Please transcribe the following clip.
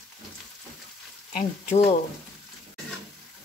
And જુઓ.